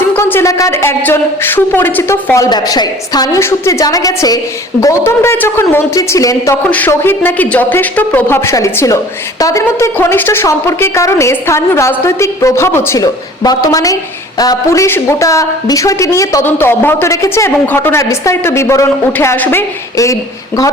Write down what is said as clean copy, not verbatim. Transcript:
আজিমগঞ্জ এলাকার একজন সুপরিচিত ফল ব্যবসায়ী। স্থানীয় সূত্রে জানা গেছে, গৌতম রায় যখন মন্ত্রী ছিলেন তখন শহীদ নাকি যথেষ্ট প্রভাবশালী ছিল। তাদের মধ্যে ঘনিষ্ঠ সম্পর্কের কারণে স্থানীয় রাজনৈতিক প্রভাবও ছিল। বর্তমানে পুলিশ গোটা বিষয়টি নিয়ে তদন্ত অব্যাহত রেখেছে এবং ঘটনার বিস্তারিত বিবরণ উঠে আসবে। এই।